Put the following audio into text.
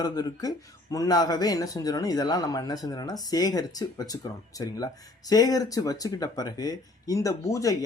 முன்னாகவே என்ன செஞ்சிடணும், இதெல்லாம் நம்ம என்ன செஞ்சிடணும்னா சேகரித்து வச்சுக்கிறோம். சரிங்களா? சேகரித்து வச்சுக்கிட்ட பிறகு இந்த பூஜை